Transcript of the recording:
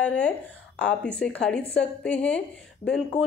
है, आप इसे खरीद सकते हैं। बिल्कुल।